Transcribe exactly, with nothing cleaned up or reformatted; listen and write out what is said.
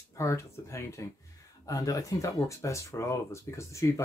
Part of the painting. And I think that works best for all of us because the feedback.